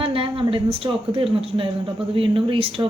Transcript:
തന്നെ നമ്മുടെ ഇന്ന് സ്റ്റോക്ക് തീർന്നിട്ടുണ്ടായിരുന്നു കേട്ടോ. അപ്പോൾ അത് വീണ്ടും റീസ്റ്റോക്ക്.